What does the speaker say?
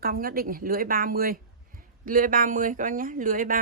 Cong nhất định này, lưỡi 30. Lưỡi 30 các bác nhé, lưỡi 30.